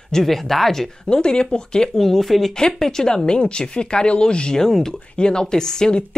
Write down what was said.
De verdade, não teria por que o Luffy ele repetidamente ficar elogiando e enaltecendo e